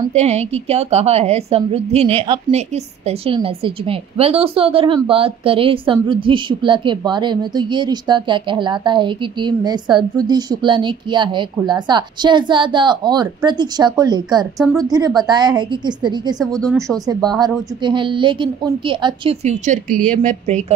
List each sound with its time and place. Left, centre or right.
0.1 s a woman's voice: right